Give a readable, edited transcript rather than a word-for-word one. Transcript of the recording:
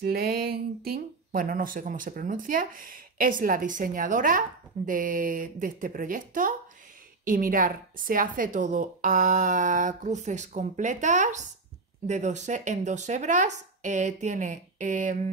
Lenting, bueno, no sé cómo se pronuncia, es la diseñadora de este proyecto. Y mirar, se hace todo a cruces completas en dos hebras. Tiene.